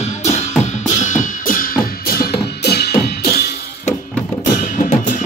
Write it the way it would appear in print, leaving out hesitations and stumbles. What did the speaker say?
(no speech)